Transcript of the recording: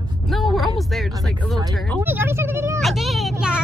No, we're almost there. Just like a little turn. Oh, you already started the video? I did, yeah.